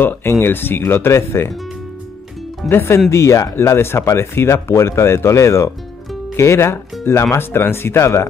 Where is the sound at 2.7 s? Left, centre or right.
Left.